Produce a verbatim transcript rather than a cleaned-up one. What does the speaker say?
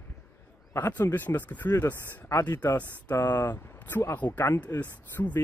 Man hat so ein bisschen das Gefühl, dass Adidas da zu arrogant ist, zu wenig.